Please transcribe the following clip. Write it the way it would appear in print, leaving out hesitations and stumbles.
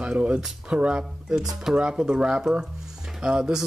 Title. It's Parappa the Rapper. This